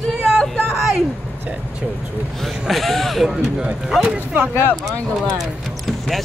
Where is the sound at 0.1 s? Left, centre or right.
Centre.